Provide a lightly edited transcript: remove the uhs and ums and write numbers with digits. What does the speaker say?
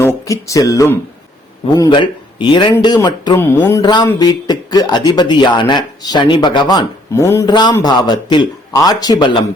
நோக்கி செல்லும். உங்கள் 2 மற்றும் 3ஆம் வீட்டுக்கு அதிபதியான சனி பகவான் 3ஆம் பாவத்தில் ஆட்சி பலம்.